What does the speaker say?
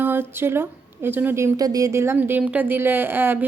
হচ্ছিলো, এই জন্য ডিমটা দিয়ে দিলাম। ডিমটা দিলে।